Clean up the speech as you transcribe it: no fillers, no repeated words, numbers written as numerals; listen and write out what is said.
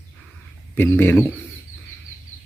เป็นเมรุ